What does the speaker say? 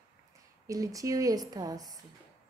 Ili ĉiuj estas.